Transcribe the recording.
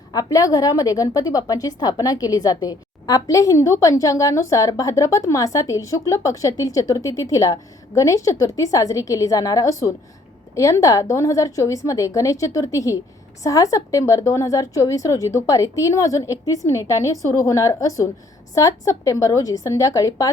आपल्या घरामध्ये गणपती बाप्पांची स्थापना केली जाते. आपले हिंदू पंचांगानुसार भाद्रपद मासातील शुक्ल पक्षातील चतुर्थी तिथीला गणेश चतुर्थी साजरी केली जाणार असून यंदा 2024मध्ये गणेश चतुर्थी ही 6 सप्टेंबर 2024 रोजी दुपारी 3 वाजून 31 मिनिटांनी सुरू होणार असून 7 सप्टेंबर रोजी संध्याकाळी 5.